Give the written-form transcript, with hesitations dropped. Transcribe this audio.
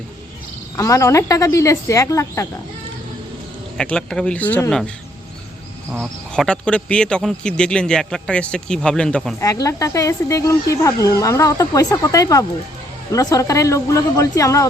আমার অনেক টাকা বিল এসছে, 1 লাখ টাকা। 1 লাখ টাকা বিল এসেছে আপনার? হঠাৎ করে পেয়ে তখন কি দেখলেন যে 1 লাখ টাকা এসেছে, কি ভাবলেন তখন? 1 লাখ টাকা এসে দেখলাম, কি ভাবলুম, আমরা অত পয়সা কোথায় পাবো? আমরা সরকারের লোকগুলোকে বলছি আমরা।